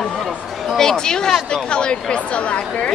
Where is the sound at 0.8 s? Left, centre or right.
Centre.